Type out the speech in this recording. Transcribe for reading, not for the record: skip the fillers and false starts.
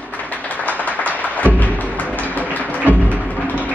(no speech)